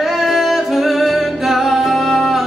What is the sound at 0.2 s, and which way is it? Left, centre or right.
Music, centre.